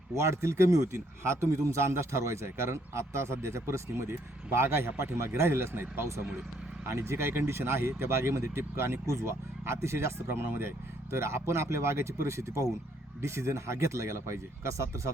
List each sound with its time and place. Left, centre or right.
0.1 s a man's voice: right
6.8 s speech: right